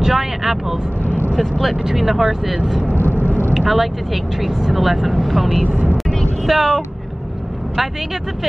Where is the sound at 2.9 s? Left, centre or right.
Left.